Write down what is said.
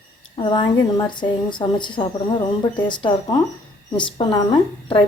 அதை வாங்கி இந்த மாதிரி செய்யுங்க, சமைச்சு சாப்பிடுங்க. ரொம்ப டேஸ்ட்டாக இருக்கும். மிஸ் பண்ணாமல் ட்ரை.